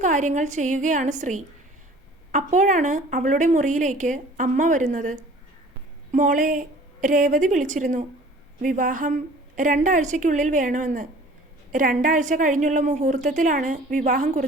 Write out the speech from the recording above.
കാര്യങ്ങൾ ചെയ്യുകയാണ് ശ്രീ. അപ്പോഴാണ് അവളുടെ മുറിയിലേക്ക് അമ്മ വരുന്നത്. മോളെ, രേവതി വിളിച്ചിരുന്നു. വിവാഹം രണ്ടാഴ്ചയ്ക്കുള്ളിൽ വേണമെന്ന്. രണ്ടാഴ്ച കഴിഞ്ഞുള്ള മുഹൂർത്തത്തിലാണ് വിവാഹം.